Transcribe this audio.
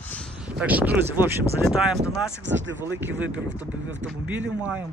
Так що, друзі, в общем, залітаємо до нас, як завжди, великий вибір автомобілів маємо.